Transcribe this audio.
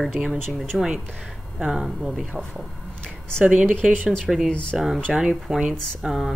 Damaging the joint will be helpful. So the indications for these Jannu points.